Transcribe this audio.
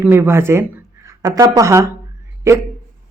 मी भाजेन. आता पहा, एक.